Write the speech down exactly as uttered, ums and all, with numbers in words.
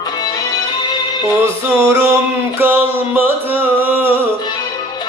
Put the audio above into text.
Huzurum kalmadı.